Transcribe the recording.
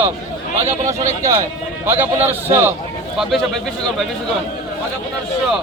বাঘা 1500 টাকা, বাঘা 1500, বেশি বেশি কম ভাই, বেশি কম, বাঘা 1500।